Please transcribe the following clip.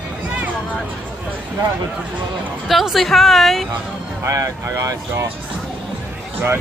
Don't say hi. Hi guys. Right.